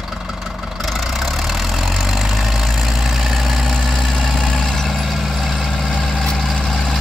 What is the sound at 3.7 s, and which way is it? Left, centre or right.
Vehicle, centre.